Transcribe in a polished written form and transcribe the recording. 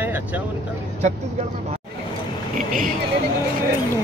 है, अच्छा उनका। छत्तीसगढ़ में।